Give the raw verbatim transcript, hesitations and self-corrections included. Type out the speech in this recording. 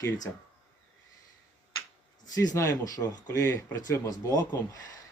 Кільцям. Всі знаємо, що коли працюємо з блоком,